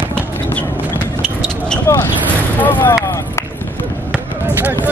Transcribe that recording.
Come on. Come on.